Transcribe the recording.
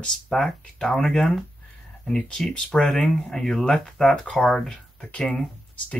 Back down again, and you keep spreading, and you let that card, the king, stick.